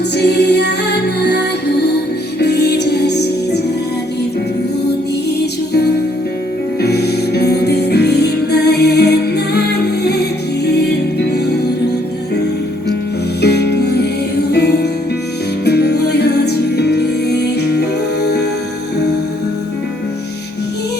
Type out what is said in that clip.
지 않아요. 이제 시작일 뿐이죠. 모든 힘 다해 나의 길 걸어갈 거예요. 보여줄게요.